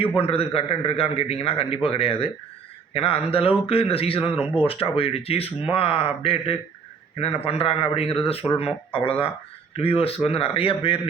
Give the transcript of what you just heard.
பண்ணுறதுக்கு கண்டென்ட் இருக்கான்னு கேட்டிங்கன்னா கண்டிப்பாக கிடையாது. ஏன்னா அந்த அளவுக்கு இந்த சீசன் வந்து ரொம்ப ஒஸ்ட்டாக போயிடுச்சு. சும்மா அப்டேட்டு என்னென்ன பண்ணுறாங்க அப்படிங்கிறத சொல்லணும், அவ்வளோதான். ரிவ்யூவர்ஸ் வந்து நிறைய பேர்.